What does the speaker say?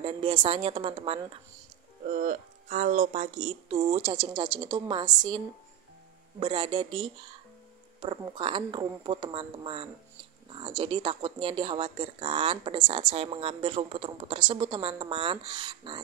Dan biasanya teman-teman, kalau pagi itu cacing-cacing itu masih berada di permukaan rumput teman-teman. Nah, jadi takutnya dikhawatirkan pada saat saya mengambil rumput-rumput tersebut teman-teman. Nah,